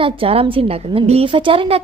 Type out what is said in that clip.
അച്ചാർ അമ്മച്ചി ഉണ്ടാക്കുന്നുണ്ട്. ബീഫ് അച്ചാർ.